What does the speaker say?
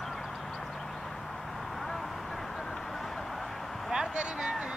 یار تیری۔